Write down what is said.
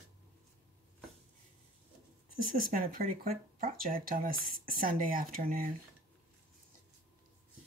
This has been a pretty quick project on a Sunday afternoon.